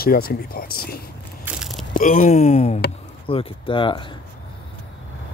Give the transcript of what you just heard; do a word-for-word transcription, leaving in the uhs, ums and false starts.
See, that's gonna be plot C. Boom! Look at that.